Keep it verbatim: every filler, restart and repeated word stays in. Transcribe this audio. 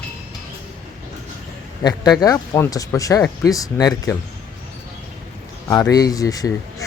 এক টাকা পঞ্চাশ পয়সা এক পিস নারকেল। আর এই যে সে।